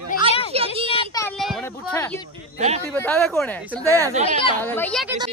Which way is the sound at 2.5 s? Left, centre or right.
Right.